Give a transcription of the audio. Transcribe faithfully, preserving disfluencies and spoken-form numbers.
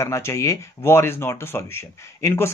करना चाहिए, war is not the solution. इनको।